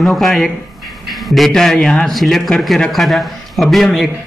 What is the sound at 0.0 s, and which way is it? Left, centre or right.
A man's voice, centre.